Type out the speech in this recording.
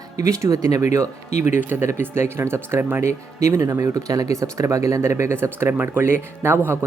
ಇವಿಷ್ಟು ಇವತ್ತಿನ ವಿಡಿಯೋ. ಈ ವಿಡಿಯೋ ಇಷ್ಟ ಆದರೆ please like and subscribe ಮಾಡಿ. ನೀವೇನು ನಮ್ಮ ಯೂಟ್ಯೂಬ್ ಚಾನಲ್ಗೆ ಸಬ್ಸ್ಕ್ರೈಬ್ ಆಗಿಲ್ಲ ಅಂದರೆ ಬೇಗ ಸಬ್ಸ್ಕ್ರೈಬ್ ಮಾಡ್ಕೊಳ್ಳಿ. ನಾವು ಹಾಕುವ.